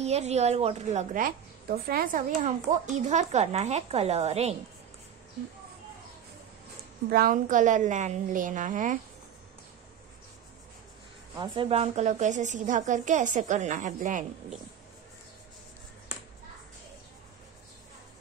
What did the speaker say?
ये real water लग रहा है। तो फ्रेंड्स अभी हमको इधर करना है colouring. Brown colour लेना है और फिर ब्राउन कलर को ऐसे सीधा करके ऐसे करना है ब्लेंडिंग।